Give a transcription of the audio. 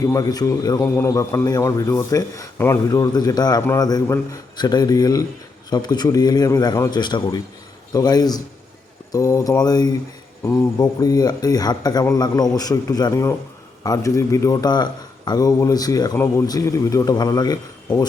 কিংবা কিছু এরকম কোনো ব্যাপার নেই আমার ভিডিওতে। আমার ভিডিওতে যেটা আপনারা দেখবেন সেটাই রিয়েল, সব কিছু রিয়েলই আমি দেখানোর চেষ্টা করি। তো গাইজ, তো তোমাদের এই বকরি এই হাটটা কেমন লাগলো অবশ্যই একটু জানিও। আর যদি ভিডিওটা, আগেও বলেছি এখনও বলছি, যদি ভিডিওটা ভালো লাগে অবশ্যই।